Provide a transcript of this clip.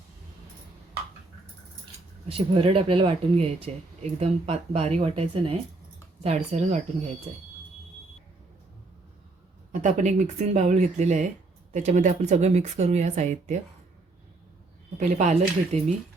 अशी भरड आपल्याला वाटून घ्यायची आहे, एकदम बारीक वाटायचं नाही, जाडसरच वाटून घ्यायचं आहे. आता आपण एक मिक्सिंग बाउल घेतलेलं आहे, त्याच्यामध्ये आपण सगळं मिक्स करूया साहित्य. पहिले पालक घेते मी.